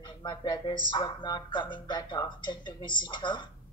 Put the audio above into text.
My brothers were not coming that often to visit her.